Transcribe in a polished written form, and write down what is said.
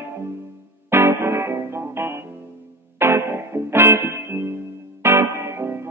(no speech)